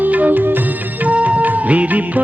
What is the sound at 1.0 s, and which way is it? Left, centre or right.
Music of bollywood, right.